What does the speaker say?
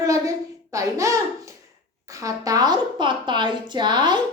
লাগে, তাই না? খাতার পাতায় চাই।